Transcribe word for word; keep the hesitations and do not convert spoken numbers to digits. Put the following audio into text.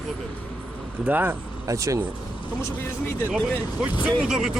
Да? А чого ні? Тому що ви розумієте, Добре, хоч в цьому добре.